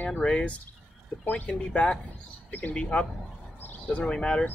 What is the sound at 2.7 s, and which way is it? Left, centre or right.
Speech, centre.